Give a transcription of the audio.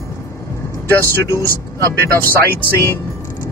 Just to do a bit of sightseeing.